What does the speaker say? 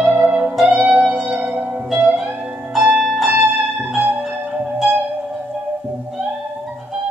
(no speech)